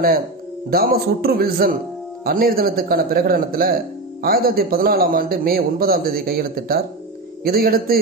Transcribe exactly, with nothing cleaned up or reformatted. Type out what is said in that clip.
Thomas உட்ரு Wilson அன்னையர் தினத்துக்கான பிரகடனத்தில் ஆயிரத்தி தொள்ளாயிரத்தி பதினாலாம் ஆண்டு மே ஒன்பதாம் தேதி கையெழுத்திட்டார். இதையடுத்து.